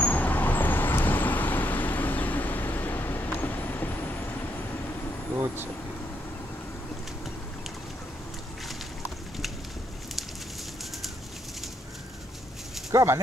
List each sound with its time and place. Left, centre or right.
0.0 s vehicle: left
12.9 s speech: right